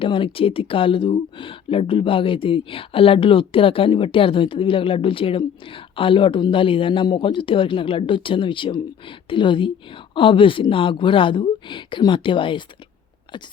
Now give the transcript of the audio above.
మనకి చేతికి కాలదు, లడ్డూలు బాగా అవుతాయి. ఆ లడ్డూలు ఒత్తే రకాన్ని బట్టి అర్థమవుతుంది వీళ్ళకి లడ్డూలు చేయడం అలవాటు ఉందా లేదా. నా ముఖం చూస్తే ఎవరికి నాకు లడ్డు వచ్చన్న విషయం తెలియదు. ఆబ్వియస్లీ నాకు కూడా రాదు, కానీ మా అత్తయ్య బాగా చేస్తారు.